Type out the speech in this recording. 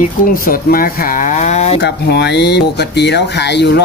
มีกุ้งสดมาขายกับหอย ปกติแล้วขายอยู่